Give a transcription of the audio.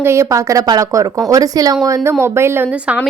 பார்க்குற பழக்கம் இருக்கும். ஒரு சிலவங்க வந்து மொபைலில் வந்து சாமி.